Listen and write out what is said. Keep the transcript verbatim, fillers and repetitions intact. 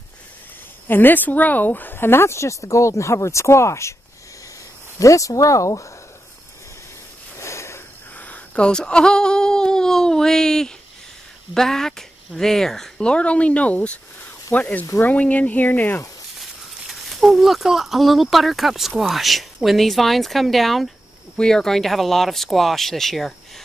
And this row, and that's just the Golden Hubbard squash. This row goes all the way back there. Lord only knows what is growing in here now. Oh, look, a, a little buttercup squash. When these vines come down, we are going to have a lot of squash this year.